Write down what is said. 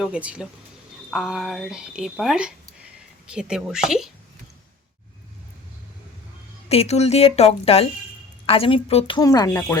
গেছিলো। আর এবার খেতে বসি। তেঁতুল দিয়ে টক ডাল আজ আমি প্রথম রান্না করে।